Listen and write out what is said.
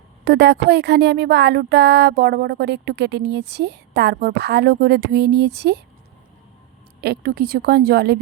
তো দেখো, এখানে আমি আলুটা বড় বড় করে একটু কেটে নিয়েছি, তারপর ভালো করে ধুয়ে নিয়েছি। একটু কিছুক্ষণ জলে।